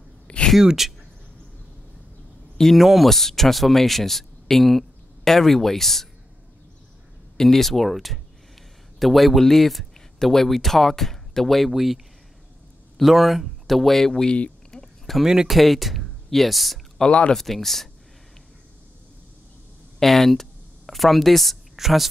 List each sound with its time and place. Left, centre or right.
0.6 s speech: centre
2.5 s speech: centre
7.3 s speech: centre
14.7 s a sound: centre
15.2 s speech: centre
15.5 s speech: centre
17.0 s speech: left
17.3 s speech: centre
20.0 s a woman's voice: centre